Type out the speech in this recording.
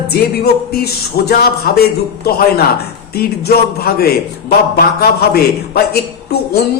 যে বিভক্তি সোজাভাবে যুক্ত হয় না, তির্যক ভাবে বা বাঁকা ভাবে বা একটু অন্য।